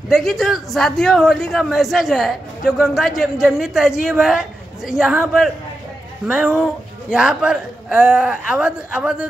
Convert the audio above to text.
देखिए तो साथियों, होली का मैसेज है जो गंगा जमनी तहजीब है। यहाँ पर मैं हूँ, यहाँ पर अवध।